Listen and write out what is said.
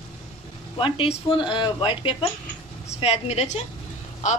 1 teaspoon white pepper, सफ़ेद मिर्च। आप।